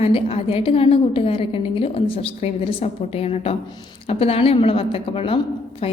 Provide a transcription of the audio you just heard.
ആദ്യമായിട്ട് കാണുന്ന കൂട്ടുകാരൊക്കെ ഉണ്ടെങ്കിൽ ഒന്ന് സബ്സ്ക്രൈബ് ചെയ്തിട്ട് സപ്പോർട്ട് ചെയ്യണം കേട്ടോ. അപ്പോൾ ഇതാണ് നമ്മളെ വത്തക്ക വെള്ളം.